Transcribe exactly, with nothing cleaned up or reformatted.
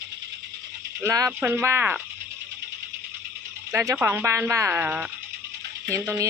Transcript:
แล้วเพิ่นว่า แล้วเจ้าของบ้านว่า หินตรงนี้